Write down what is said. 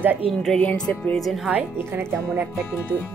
যা ইনগ্রেডিয়েন্টসের প্রয়োজন হয়, এখানে তেমন একটা কিন্তু।